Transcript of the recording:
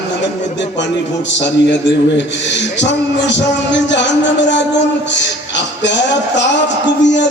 জাহান্নামের মধ্যে পানি ফুট সারিয়ে দেবে। সঙ্গে সঙ্গে জাহান্নামের আগুন তাপ কমিয়ে।